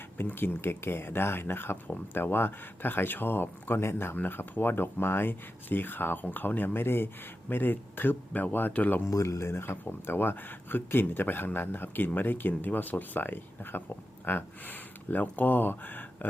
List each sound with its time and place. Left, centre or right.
0.2 s speech: left
8.3 s speech: left
9.0 s speech: left